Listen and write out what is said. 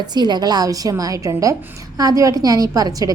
കുറച്ച് ഇലകൾ ആവശ്യമായിട്ടുണ്ട്. ആദ്യമായിട്ട് ഞാൻ ഈ.